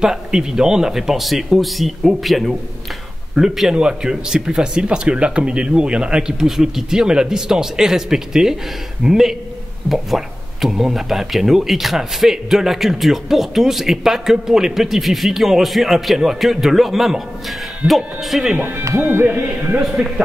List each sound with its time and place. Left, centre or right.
0.0 s speech: centre
18.6 s speech: right
19.8 s speech: centre